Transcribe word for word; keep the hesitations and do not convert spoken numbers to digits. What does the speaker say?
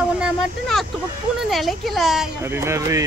உன்னை மட்டும் நான் துப்புன்னு நினைக்கல. நன்றி நன்றி.